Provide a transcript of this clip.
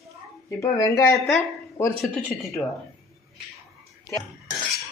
இப்போ வெங்காயத்தை ஒரு சுற்று சுற்றிட்டு வரோம்.